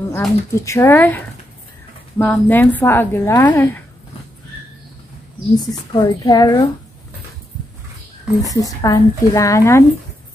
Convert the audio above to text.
Ang aming teacher, Ma'am Nemfa Aguilar, Mrs. Cordero, Mrs. Pantilanan.